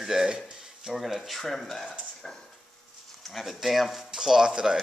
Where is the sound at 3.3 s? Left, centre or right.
Centre.